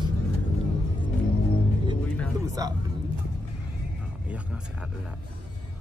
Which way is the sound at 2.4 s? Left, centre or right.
Centre.